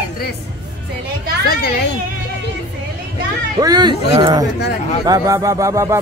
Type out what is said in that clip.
Tres. Se le cae. Suéltele ahí. Se le cae. Uy, uy. Va, va, va, va, va, va.